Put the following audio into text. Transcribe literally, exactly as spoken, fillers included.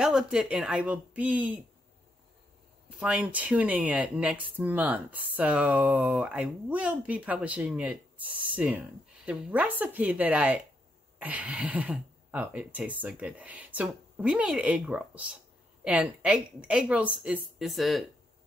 Developed it, and I will be fine-tuning it next month, so I will be publishing it soon. The recipe that I, oh, it tastes so good. So we made egg rolls, and egg, egg rolls is, is a